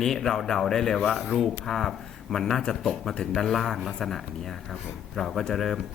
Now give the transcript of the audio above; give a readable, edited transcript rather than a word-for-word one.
นี้เราเดาได้เลยว่ารูปภาพมันน่าจะตกมาถึงด้านล่างลักษณะนี้ครับผมเราก็จะเริ่ม